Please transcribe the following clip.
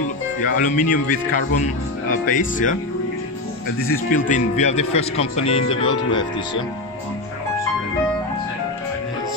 Yeah, aluminium with carbon base, yeah. And this is built in. We are the first company in the world who have this, yeah.